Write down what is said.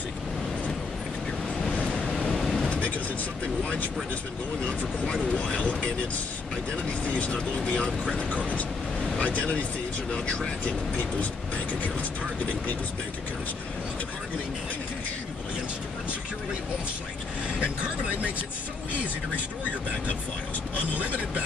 Because it's something widespread that's been going on for quite a while, and it's identity thieves now going beyond credit cards. Identity thieves are now tracking people's bank accounts, targeting people's bank accounts, targeting cash and stored securely off-site. And Carbonite makes it so easy to restore your backup files. Unlimited backup.